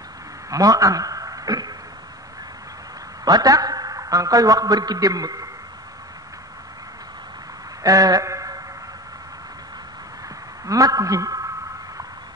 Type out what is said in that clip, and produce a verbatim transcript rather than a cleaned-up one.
Moo am. Moo tax maa ngi koy wax barki démb, mag ñi.